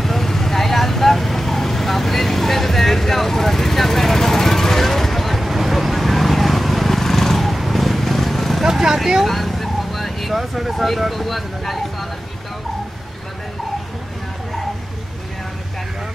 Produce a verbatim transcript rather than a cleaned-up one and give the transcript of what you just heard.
कब जाते हो? सात साढ़े सात आठ।